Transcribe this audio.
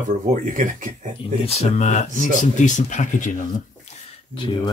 Of what you're going to get. You need some decent packaging on them to.